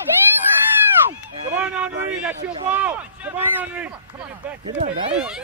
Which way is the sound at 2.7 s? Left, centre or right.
Centre.